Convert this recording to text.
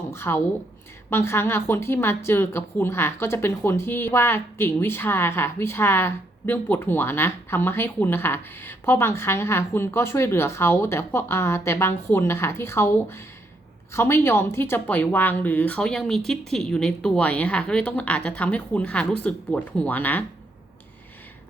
ของเขา บางครั้งอ่ะคนที่มาเจอกับคุณค่ะ ก็จะเป็นคนที่ว่าเก่งวิชาค่ะ วิชาเรื่องปวดหัวนะทำมาให้คุณนะคะเพราะบางครั้งค่ะ คุณก็ช่วยเหลือเขาแต่บางคนนะคะที่เขาไม่ยอมที่จะปล่อยวางหรือเขายังมีทิฐิอยู่ในตัวอย่างเงี้ยค่ะ ก็เลยต้องอาจจะทำให้คุณค่ะรู้สึกปวดหัวนะ